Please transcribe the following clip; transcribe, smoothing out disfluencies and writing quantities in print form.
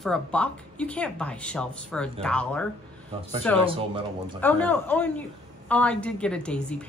For a buck, you can't buy shelves for a dollar. No, especially nice old metal ones like that. Oh no! Oh, and you. Oh, I did get a daisy.